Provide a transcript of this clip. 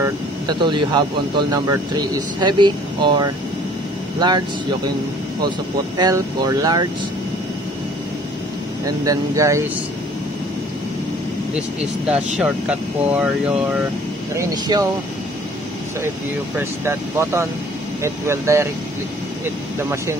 The tool you have on tool number 3 is heavy or large. You can also put L for large. And then guys, this is the shortcut for your Renishaw. So if you press that button, it will directly, the machine